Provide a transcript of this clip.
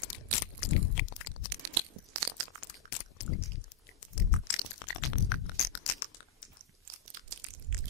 (no speech)